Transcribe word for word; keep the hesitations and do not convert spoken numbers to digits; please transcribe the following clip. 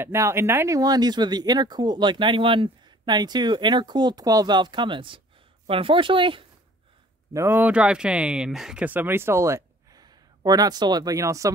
Now, in ninety-one, these were the intercooled, like ninety-one, ninety-two, intercooled twelve valve Cummins. But unfortunately, no drive chain, because somebody stole it. Or not stole it, but you know, some.